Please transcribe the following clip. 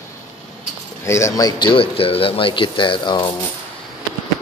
Hey, that might do it though. That might get that.